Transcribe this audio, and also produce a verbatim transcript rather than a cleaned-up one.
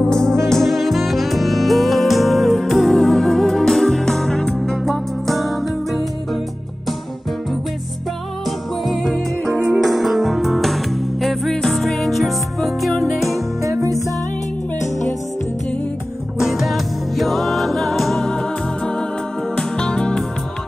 Walk from the river to West Broadway. Every stranger spoke your name, every sign read yesterday. Without your love.